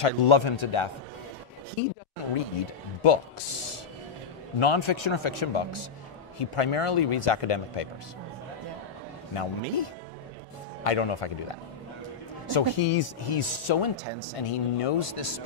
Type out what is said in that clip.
I love him to death. He doesn't read books, nonfiction or fiction books. He primarily reads academic papers. Yeah. Now me, I don't know if I can do that. So he's so intense and he knows this.